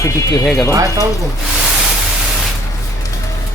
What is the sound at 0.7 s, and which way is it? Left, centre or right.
Speech, right.